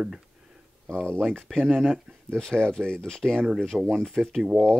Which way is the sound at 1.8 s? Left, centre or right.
Centre.